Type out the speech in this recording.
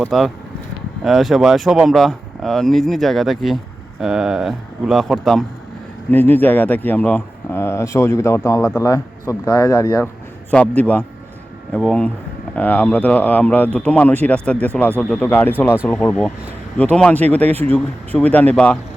মানবতার সেবায় সব আমরা নিজ নিজ জায়গা থাকি গুলা করতাম, নিজ নিজ জায়গা থাকি আমরা সহযোগিতা করতাম। আল্লাহ তাআলা সদকায়ে জারিয়ার সওয়াব দিবা। এবং আমরা যত মানুষই রাস্তা দিয়ে চলাচল, যত গাড়ি চলাচল করব, যত মানুষ এগুলো থেকে সুযোগ সুবিধা নেবা।